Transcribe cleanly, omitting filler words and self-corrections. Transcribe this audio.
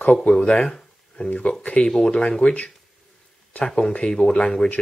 cogwheel there, and you've got keyboard language. Tap on keyboard language.